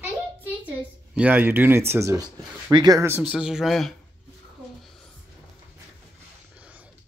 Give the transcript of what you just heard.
I need scissors. Yeah, you do need scissors. Will you get her some scissors, Raya?